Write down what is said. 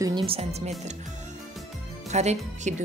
2,5 сантиметр, қариб ки.